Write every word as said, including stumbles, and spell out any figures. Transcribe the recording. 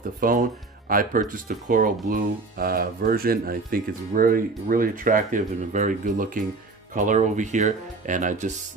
The phone, I purchased the coral blue uh, version. I think it's really, really attractive and a very good looking color over here. And I just